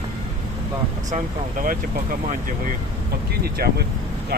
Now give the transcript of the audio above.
Да. Оксана Михайловна, давайте по команде вы подкинете, а мы.